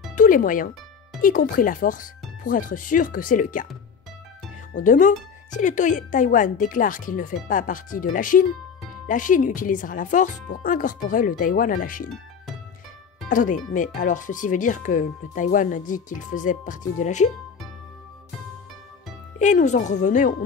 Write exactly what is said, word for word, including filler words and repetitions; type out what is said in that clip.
tous les moyens, y compris la force, pour être sûr que c'est le cas. En deux mots, si le Taïwan déclare qu'il ne fait pas partie de la Chine, la Chine utilisera la force pour incorporer le Taïwan à la Chine. Attendez, mais alors ceci veut dire que le Taïwan a dit qu'il faisait partie de la Chine? Et nous en revenons.